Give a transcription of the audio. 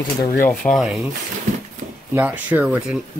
To the real finds. Not sure which.